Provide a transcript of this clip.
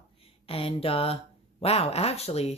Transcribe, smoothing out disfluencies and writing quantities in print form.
And wow, actually,